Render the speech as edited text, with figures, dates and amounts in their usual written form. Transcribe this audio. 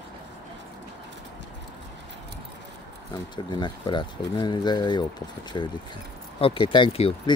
Nem tudni, mekkorát fog nőni, de jó pofa csődike. Oké, thank you.